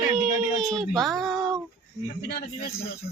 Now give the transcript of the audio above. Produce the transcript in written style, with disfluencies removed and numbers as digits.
Wow.